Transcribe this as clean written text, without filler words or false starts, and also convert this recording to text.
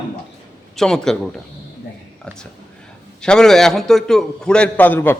চমৎকার গরুটা। দেখেন। আচ্ছা সাহেব ভাই, এখন তো একটু খুঁড়াইয়ের প্রাদুর্ভাব।